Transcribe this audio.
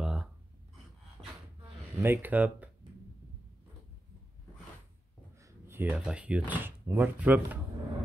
Makeup. You have a huge wardrobe.